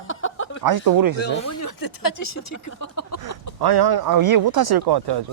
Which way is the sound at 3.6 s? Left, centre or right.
Right.